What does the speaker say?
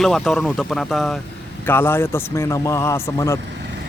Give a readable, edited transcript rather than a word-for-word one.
वातावरण होतं, पण आता कालाय तस्मै नमः असं म्हणत.